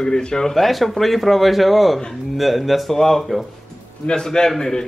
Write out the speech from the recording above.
Greičiau. Tai aš jau pro jį pravažiavau, nesulaukiau. Nesuderinai reikia.